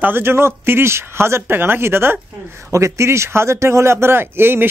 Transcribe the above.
তাদের জন্য 30,000 টাকা নাকি দাদা? ওকে, 30,000 টাকা হলে আপনারা এই।